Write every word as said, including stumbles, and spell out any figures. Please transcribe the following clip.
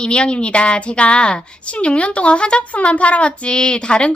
이미영입니다. 제가 십육 년 동안 화장품만 팔아왔지 다른